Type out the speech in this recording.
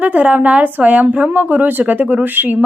ધરાવનાર સ્વયં બ્રહ્મગુરુ જગતગુરુ શ્રી.